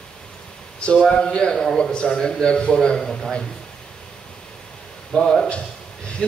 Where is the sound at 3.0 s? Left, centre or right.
Centre.